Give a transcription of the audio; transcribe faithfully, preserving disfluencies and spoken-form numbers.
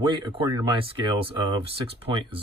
Weight, according to my scales, of six point